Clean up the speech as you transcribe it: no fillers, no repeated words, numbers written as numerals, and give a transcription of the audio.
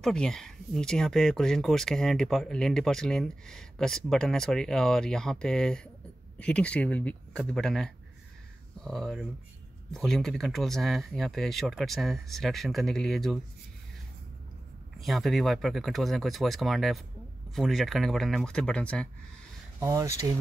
ऊपर भी हैं। नीचे यहाँ पे कोलिजन कोर्स के हैं, lane departure lane का बटन है, सॉरी, और यहाँ पे heating steering wheel भी का भी बटन है और वॉल्यूम के भी कंट्रोल्स हैं। यहाँ पे शॉर्टकट्स हैं सिलेक्शन करने के लिए, जो यहाँ पे भी वाइपर के कंट्रोल्स हैं, कुछ वॉइस कमांड है, फ़ोन रिजेक्ट करने का बटन है, मुख्तलिफ बटन्स हैं और स्टीयरिंग।